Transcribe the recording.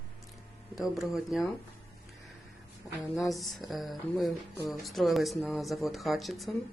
Доброго дня. Ми встроїлись на завод Хатчинсон.